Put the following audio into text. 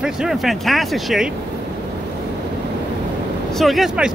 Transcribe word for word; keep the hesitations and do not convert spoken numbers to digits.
They're in fantastic shape. So I guess my